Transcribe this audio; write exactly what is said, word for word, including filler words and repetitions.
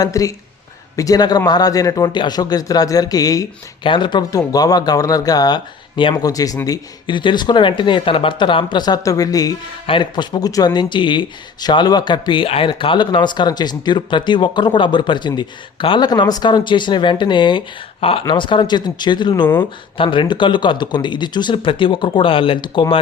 మంత్రి విజయనగరం మహారాజు అయినటువంటి అశోక్ గజపతిరాజు గారికి కేంద్ర ప్రభుత్వం గోవా గవర్నర్గా నియామకం చేసింది. ఇది తెలుసుకున్న వెంటనే తన భర్త రాంప్రసాద్తో వెళ్ళి ఆయనకు పుష్పగుచ్చం అందించి శాలువా కప్పి ఆయన కాళ్ళకు నమస్కారం చేసిన తీరు ప్రతి ఒక్కరిని కూడా అబ్బురపరిచింది. కాళ్ళకు నమస్కారం చేసిన వెంటనే ఆ నమస్కారం చేసిన చేతులను తన రెండు కళ్ళకు అద్దుకుంది. ఇది చూసిన ప్రతి ఒక్కరు కూడా లలిత కుమారి.